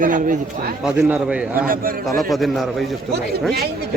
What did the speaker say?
10.5 వెయ్యి, తల 10.5 వెయ్యి చెప్తున్నారు ఫ్రెండ్స్.